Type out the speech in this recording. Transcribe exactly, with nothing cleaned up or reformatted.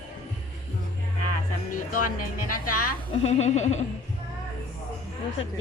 อ่าสำลีก้อนหนึ่งเลยนะจ๊ะ รู้สึก